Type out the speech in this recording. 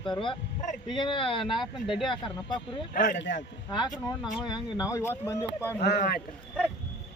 ಈಗೇನ 4 ಮಂದಿ ದಡ್ಡಿ ಹಾಕಾರನಪ್ಪ ಕುರಿ? ಹಾಕ್ರ ನೋಡಿ, ನಾವು ಹೆಂಗ್ ನಾವು ಇವತ್ತು ಬಂದಿವಪ್ಪ. ಆಯ್ತು.